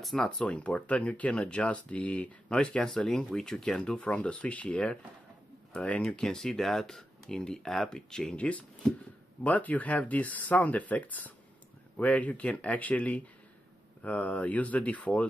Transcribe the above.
It's not so important. You can adjust the noise cancelling, which you can do from the Switchyr, and you can see that in the app it changes. But you have these sound effects where you can actually use the default.